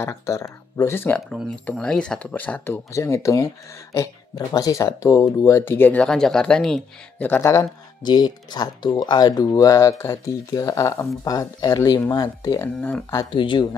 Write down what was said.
Karakter. Brosis nggak perlu ngitung lagi satu persatu. Maksudnya ngitungnya, berapa sih 1, 2, 3. Misalkan Jakarta nih. Jakarta kan J1, A2, K3, A4, R5, T6, A7.